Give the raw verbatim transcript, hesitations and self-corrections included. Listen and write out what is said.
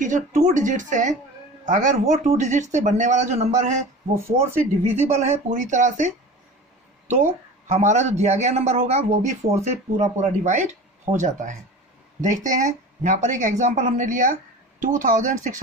जो two digits हैं, अगर वो टू डिजिट से बनने वाला जो नंबर है वो फोर से डिविजिबल है पूरी तरह से, तो हमारा जो दिया गया नंबर होगा वो भी फोर से पूरा पूरा डिवाइड हो जाता है। देखते हैं, यहाँ पर एक एग्जांपल हमने लिया two thousand six.